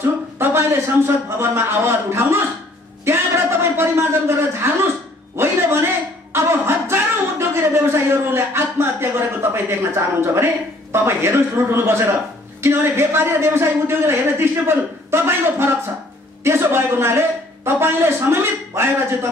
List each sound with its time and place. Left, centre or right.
0.4 s a man's voice: right
5.4 s a sound: right
12.6 s speech: right